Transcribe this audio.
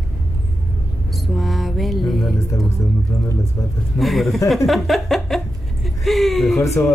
Suave, No le está gustando las patas, ¿no? ¿Verdad? Mejor soba.